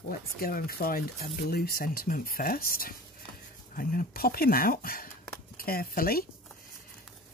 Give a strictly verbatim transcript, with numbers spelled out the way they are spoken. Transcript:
Let's go and find a blue sentiment first. I'm going to pop him out carefully.